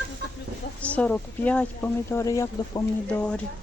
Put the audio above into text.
45 помідори, як до помідорів.